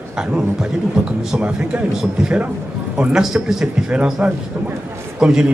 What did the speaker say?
Ah non, non, pas du tout, parce que nous sommes africains, nous sommes différents. On accepte cette différence-là, justement. Comme je l'ai